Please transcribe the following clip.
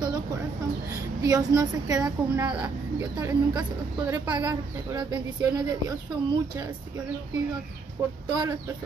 Todo corazón. Dios no se queda con nada. Yo tal vez nunca se los podré pagar, pero las bendiciones de Dios son muchas. Yo les pido por todas las personas.